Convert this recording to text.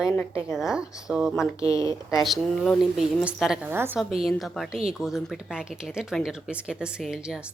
అయినట్టే కదా. సో మనకి రేషన్లోని బియ్యం ఇస్తారు కదా, సో బియ్యంతో పాటు ఈ గోధుమ పిండి ప్యాకెట్లు అయితే 20 రూపీస్కి అయితే సేల్ చేస్తారు.